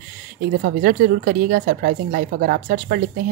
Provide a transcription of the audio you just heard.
एक दफ़ा विज़िट ज़रूर करिएगा। सरप्राइजिंग लाइफ अगर आप सर्च पर लिखते हैं।